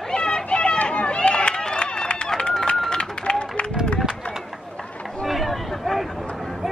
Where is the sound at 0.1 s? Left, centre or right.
Left.